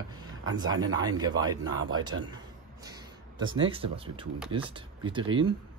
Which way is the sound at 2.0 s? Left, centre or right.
Right.